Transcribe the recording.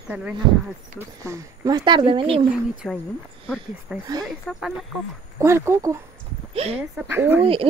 Tal vez no nos asustan. Más tarde venimos. ¿Qué han hecho ahí? Porque está esa palma de coco. ¿Cuál coco? Esa palma. Uy,